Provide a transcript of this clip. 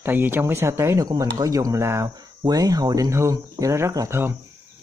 Tại vì trong cái sa tế này của mình có dùng là quế hồi đinh hương, do đó rất là thơm.